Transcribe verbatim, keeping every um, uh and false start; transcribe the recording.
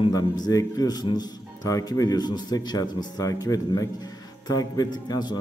Bizi ekliyorsunuz, takip ediyorsunuz. Tek şartımız takip edilmek. Takip ettikten sonra